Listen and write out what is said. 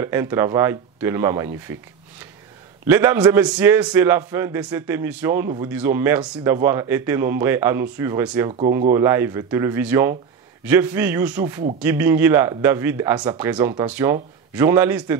Un travail tellement magnifique. Mesdames et messieurs, c'est la fin de cette émission. Nous vous disons merci d'avoir été nombreux à nous suivre sur Congo Live Télévision. Je suis Youssoufou Kibingila David à sa présentation, journaliste.